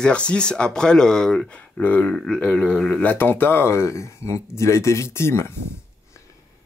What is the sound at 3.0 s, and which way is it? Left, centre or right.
Speech, left.